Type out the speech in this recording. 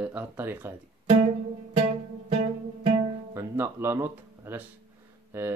الطريقة هذه. عندنا la note علاش؟